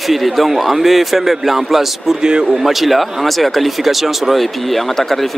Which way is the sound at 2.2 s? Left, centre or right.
Centre.